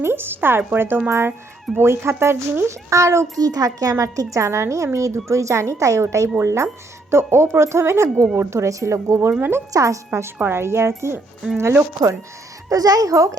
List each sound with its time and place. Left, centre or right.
0.0 s speech: right
2.9 s speech: right
3.3 s a child's voice: right
3.9 s speech: right
9.4 s speech: right
9.7 s speech: right
10.1 s speech: right
12.6 s speech: right